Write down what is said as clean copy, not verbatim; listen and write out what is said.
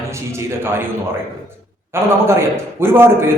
അനീഷ് ഈ ചെയ്ത കാര്യം എന്ന് പറയുന്നത്. കാരണം നമുക്കറിയാം, ഒരുപാട് പേർ.